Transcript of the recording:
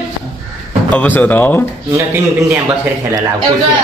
अब सोध। न तिमी पनि त्यहाँ बसेर खेल ला।